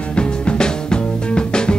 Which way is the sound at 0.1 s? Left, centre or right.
Left.